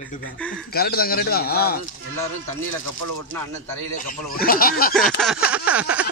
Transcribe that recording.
Correct தான், correct தான். எல்லாரும் தண்ணியில கப்பல் ஓட்டுனா அண்ணன் தரையிலே கப்பல் ஓட்டுனா.